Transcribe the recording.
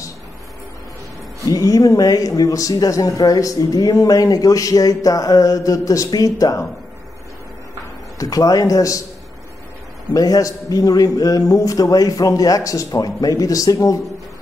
He even may, we will see that in the trace, he even may negotiate the speed down. The client may has been moved away from the access point. Maybe the signal